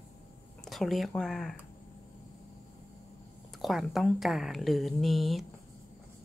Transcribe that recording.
เขาเรียกว่า ความต้องการหรือ need.